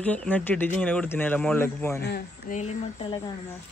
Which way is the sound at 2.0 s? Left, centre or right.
Left.